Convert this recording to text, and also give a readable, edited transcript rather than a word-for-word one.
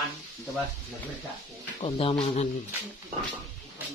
Kondamangan.